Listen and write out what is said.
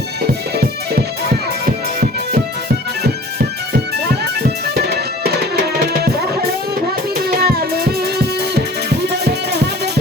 কখনোই ভাবিনি আমি জীবনের হবে।